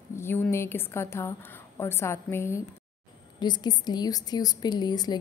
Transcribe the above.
You नेक इसका था और साथ में ही जिसकी स्लीव्स थी उस पर लेस लगी।